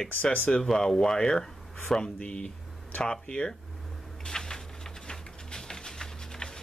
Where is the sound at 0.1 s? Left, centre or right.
Left.